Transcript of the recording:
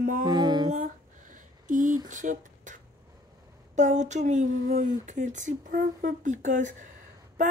Guatemala, Egypt, Belgium, even though you can't see perfect because.